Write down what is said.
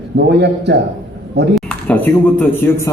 노약자, 어린 자, 지금부터 지역사.